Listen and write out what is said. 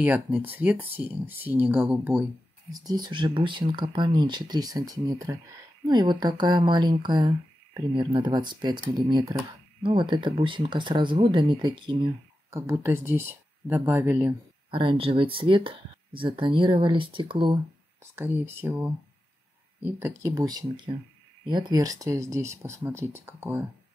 Приятный цвет, синий-голубой. Здесь уже бусинка поменьше, 3 сантиметра. Ну и вот такая маленькая, примерно 25 миллиметров. Ну вот эта бусинка с разводами такими, как будто здесь добавили оранжевый цвет, затонировали стекло, скорее всего. И такие бусинки. И отверстие здесь, посмотрите, какое.